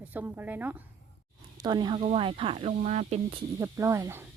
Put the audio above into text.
ไปชมกันเลยเนาะ ตอนนี้เขาก็ไหว้พระลงมาเป็นที่เรียบร้อยแล้ว